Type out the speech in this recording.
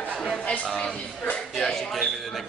He actually gave me the nickname.